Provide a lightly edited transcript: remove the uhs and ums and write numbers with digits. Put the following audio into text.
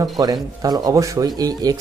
করেন তাহলে অবশ্যই এই।